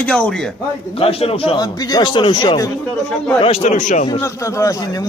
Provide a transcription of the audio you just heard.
Oraya. Kaç tane uşağın var? Kaç tane uşağın var? Kaç tane uşağın var? Şırnak'ta daha şimdi.